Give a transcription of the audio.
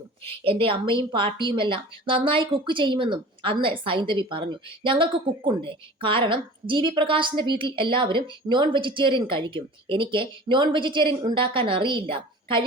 എന്റെ അമ്മയും പാട്ടിയുമെല്ലാം നന്നായി കുക്ക് ചെയ്യുമെന്നും അന്ന് സൈന്ധവി പറഞ്ഞു. ഞങ്ങൾക്ക് കുക്കുണ്ട്. കാരണം GV പ്രകാശിന്റെ വീട്ടിൽ എല്ലാവരും നോൺ വെജിറ്റേറിയൻ കഴിക്കും. എനിക്ക് നോൺ വെജിറ്റേറിയൻ ഉണ്ടാക്കാൻ അറിയില്ല.